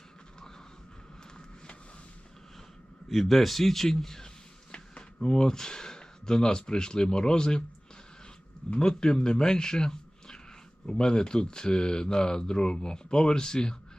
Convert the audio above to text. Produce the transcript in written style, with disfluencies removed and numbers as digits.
Іде січень. От, до нас прийшли морози. Ну, тим не менше, у мене тут на другому поверсі.